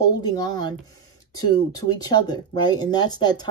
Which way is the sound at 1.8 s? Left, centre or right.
Centre.